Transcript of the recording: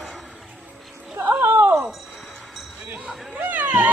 Go!